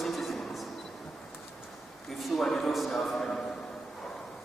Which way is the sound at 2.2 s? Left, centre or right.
Centre.